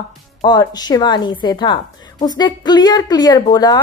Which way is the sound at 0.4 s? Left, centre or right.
Centre.